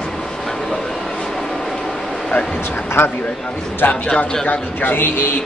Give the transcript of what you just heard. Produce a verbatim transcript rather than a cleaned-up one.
Uh, it's Javi, right? Javi. Javi, Javi, Javi. J A.